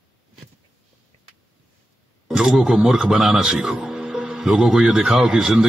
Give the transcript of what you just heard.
लोगों को मूर्ख बनाना सीखो, लोगों को यह दिखाओ कि जिंदगी।